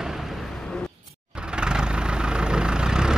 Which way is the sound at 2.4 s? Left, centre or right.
Right.